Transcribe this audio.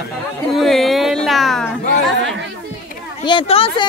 Huela. Y entonces.